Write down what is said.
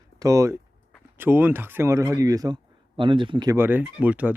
더 좋은 닭 생활을 하기 위해서 많은 제품 개발에 몰두하도록.